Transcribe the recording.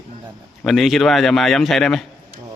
เหมือนกันครับ วันนี้คิดว่าจะมาย้ำชัยได้ไหม ก็